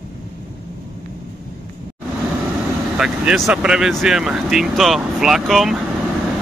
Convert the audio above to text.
Tak dnes sa preveziem týmto vlakom.